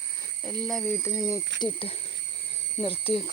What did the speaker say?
എല്ലാ വീട്ടിലും നെറ്റിട്ട് നിർത്തിയേക്കും.